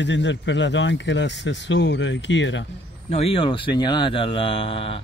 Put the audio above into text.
Avete interpellato anche l'assessore, chi era? No, io l'ho segnalata alla.